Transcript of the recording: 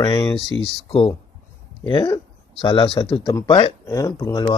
Francisco. Ya, salah satu tempat ya, pengeluaran.